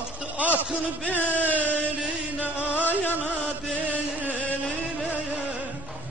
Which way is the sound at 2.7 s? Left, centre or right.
Left.